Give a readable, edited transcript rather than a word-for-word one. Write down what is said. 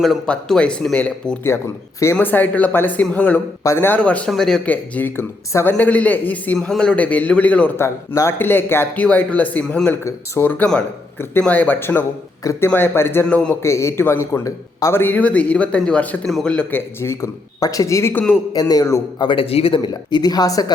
10 വയസ്സിന് മേലെ പൂർത്തിയാക്കുന്നു. ഫേമസ് ആയിട്ടുള്ള പല സിംഹങ്ങളും 16 വർഷം വരെയൊക്കെ ജീവിക്കുന്നു. സവന്നകളിലെ ഈ സിംഹങ്ങളുടെ വെല്ലുവിളികൾ ഓർത്താൽ നാട്ടിലെ ക്യാപ്റ്റീവായിട്ടുള്ള സിംഹങ്ങൾക്ക് സ്വർഗമാണ്. കൃത്യമായ ഭക്ഷണവും കൃത്യമായ പരിചരണവുമൊക്കെ ഏറ്റുവാങ്ങിക്കൊണ്ട് അവർ 20-25 വർഷത്തിന് മുകളിലൊക്കെ ജീവിക്കുന്നു. പക്ഷെ ജീവിക്കുന്നു എന്നേയുള്ളൂ, അവിടെ ജീവിതമില്ല. ഇതിഹാസ.